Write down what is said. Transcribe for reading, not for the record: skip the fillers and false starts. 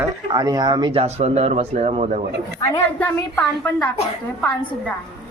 आणि हा आम्ही जास्वंदावर बसलेला मोदक बनवतो. आणि आता मी पान पण दाखवतोय, पान सुद्धा आहे.